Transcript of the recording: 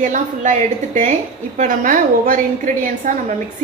எல்லாம் ஃபுல்லாக எடுத்துட்டேன். இப்போ நம்ம ஒவ்வொரு இன்க்ரீடியன்ஸாக நம்ம மிக்சி.